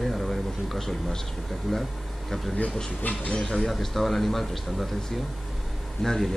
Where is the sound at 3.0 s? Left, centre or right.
Left.